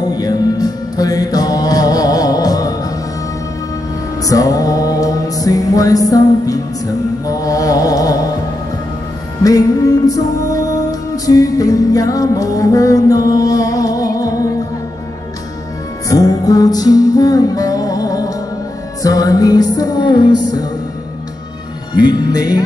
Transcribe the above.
人推擋，就算為心變塵埃，命中注定也無奈。付過全部愛在你手上，願你。